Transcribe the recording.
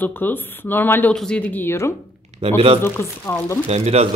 Normalde 37 giyiyorum. Ben 39 aldım. Ben biraz.